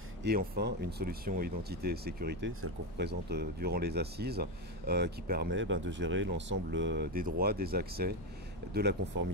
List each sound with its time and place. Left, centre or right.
0.2 s speech: right